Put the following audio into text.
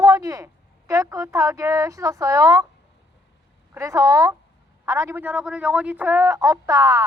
영원히 깨끗하게 씻었어요. 그래서 하나님은 여러분을 영원히 죄 없다.